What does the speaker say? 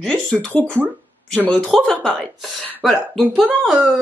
C'est trop cool, j'aimerais trop faire pareil. Voilà, donc pendant